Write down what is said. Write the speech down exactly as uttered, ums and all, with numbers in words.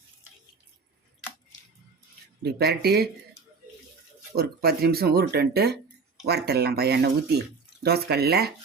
இப்படி பரட்டி ஒரு பத்து நிமிஷம் ஊருட்டுன்ட்டு வறுத்தரலாம்ப்பா. எண்ணெய் ஊற்றி தோசைக்கல்லில்.